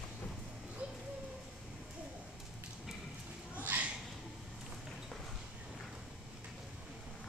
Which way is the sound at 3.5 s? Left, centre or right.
Right.